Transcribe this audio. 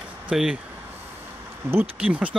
Tej budki, można